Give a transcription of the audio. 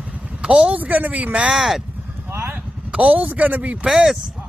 Cole's gonna be mad. What? Cole's gonna be pissed.